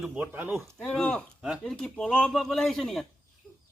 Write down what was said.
বৰ টান অ'। এই ৰ। হা? এইটো কি পল বাবলৈ আহিছে নি ইয়াত?